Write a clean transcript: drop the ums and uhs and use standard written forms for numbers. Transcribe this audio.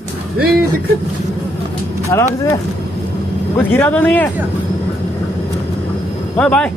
आराम से, कुछ गिरा तो नहीं है? Bye bye.